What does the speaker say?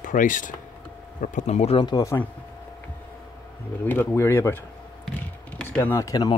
Priced for putting the motor onto the thing. I was a wee bit weary about spending that kind of money.